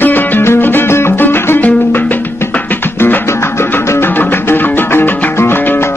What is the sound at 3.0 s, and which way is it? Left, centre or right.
Music, left.